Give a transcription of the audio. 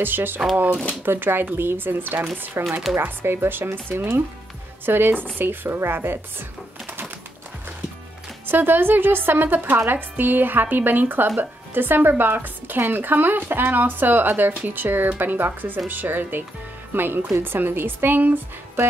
It's just all the dried leaves and stems from like a raspberry bush, I'm assuming. So it is safe for rabbits. So those are just some of the products the Happy Bunny Club December box can come with, and also other future bunny boxes. I'm sure they might include some of these things. But